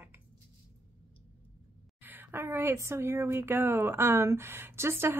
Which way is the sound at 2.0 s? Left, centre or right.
Right.